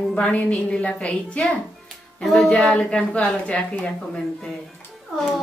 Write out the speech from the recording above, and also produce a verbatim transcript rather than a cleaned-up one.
Bani ni lila ka icha. Endo jalekan ko alo cha kiya ko mente.